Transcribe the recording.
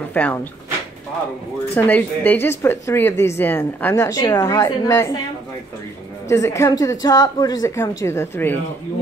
Found. So they just put 3 of these in. I'm not sure how high. Enough, Sam? I think three's enough. Does it come to the top? Where does it come to, the 3? No, you